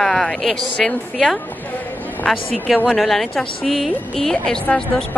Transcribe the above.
Esencia. Así que bueno, la han hecho así y estas dos.